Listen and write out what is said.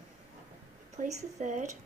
Place the third.